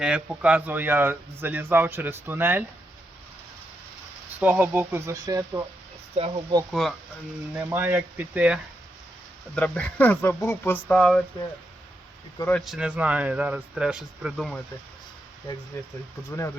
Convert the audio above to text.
Я як показував, я залізав через тунель. З того боку зашито, з цього боку немає як піти. Драбину забув поставити. І, коротше, не знаю, зараз треба щось придумати, як злізти. Подзвонив до